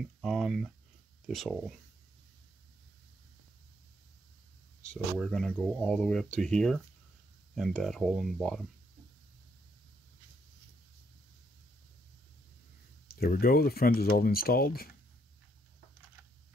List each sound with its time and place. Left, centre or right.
0.0 s speech: centre
4.9 s speech: centre
13.1 s speech: left